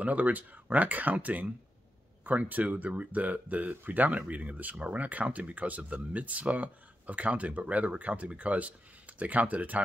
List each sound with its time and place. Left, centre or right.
0.0 s speech: right